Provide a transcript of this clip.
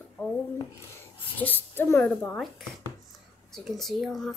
It's just a motorbike. As you can see, I'll have